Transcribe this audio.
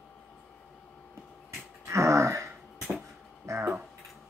Ow.